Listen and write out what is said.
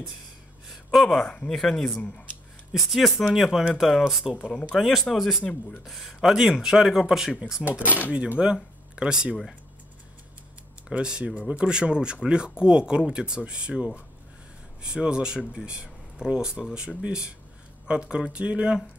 Оба! Механизм. Естественно, нет моментального стопора. Ну, конечно, его здесь не будет. Один шариковый подшипник. Смотрим, видим, да? Красивый. Красиво. Выкручиваем ручку. Легко крутится все. Все зашибись. Просто зашибись. Открутили.